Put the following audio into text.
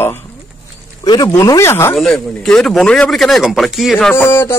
এইটো বনৰীয়া হাঁহ? এইটো বনৰীয়া বুলি কেনেকে গম পালে? কি?